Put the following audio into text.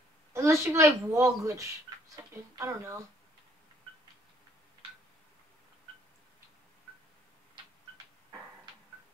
Unless you like wall glitch something. I don't know.